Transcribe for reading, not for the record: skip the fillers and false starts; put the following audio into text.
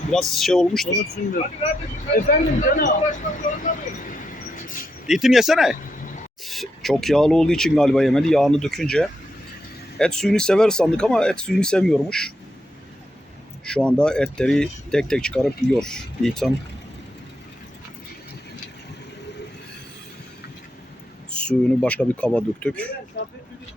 Biraz şey olmuştur. Efendim canım. Ethan yesene. Çok yağlı olduğu için galiba yemedi. Yağını dökünce. Et suyunu sever sandık ama et suyunu sevmiyormuş. Şu anda etleri tek tek çıkarıp yiyor Ethan. Suyunu başka bir kaba döktük.